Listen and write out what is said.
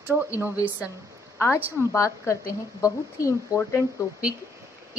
Innovation. आज हम बात करते हैं बहुत ही इम्पोर्टेंट टॉपिक।